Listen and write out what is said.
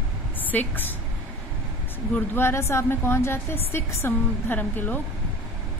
Sikhs. Gurdwara साहब में कौन जाते हैं? सिख धर्म के लोग।